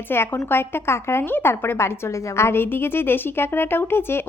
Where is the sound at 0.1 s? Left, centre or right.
Left.